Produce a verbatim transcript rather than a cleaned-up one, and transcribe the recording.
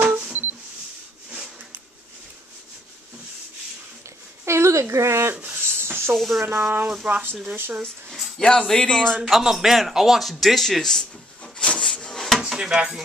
Hey, look at Grant shouldering on with washing dishes. Yeah, ladies, I'm a man. I wash dishes. Just came back from